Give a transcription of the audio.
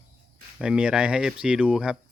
ไม่มีอะไรให้ FC ดูครับ